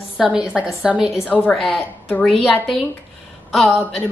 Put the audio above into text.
Summit. It's like a summit. It's over at 3, I think. And